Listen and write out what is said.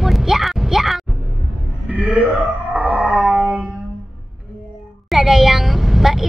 Ya, ya. Ada yang